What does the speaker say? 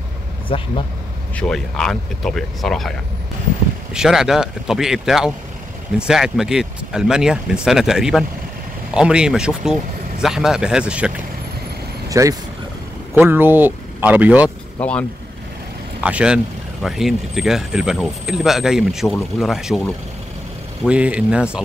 زحمة شوية عن الطبيعي صراحة يعني. الشارع ده الطبيعي بتاعه من ساعة ما جيت ألمانيا من سنة تقريبا عمري ما شفته زحمة بهذا الشكل. شايف كله عربيات طبعا عشان رايحين اتجاه البانهوف، اللي بقى جاي من شغله واللي رايح شغله، والناس.